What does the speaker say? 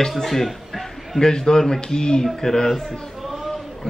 Esta cena. Um gajo dorme aqui, caraças.